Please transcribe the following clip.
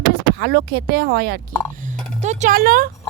বেশ ভালো খেতে হয় আর কি। তো চলো।